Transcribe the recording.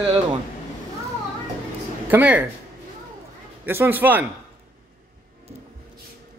That other one. Come here. This one's fun.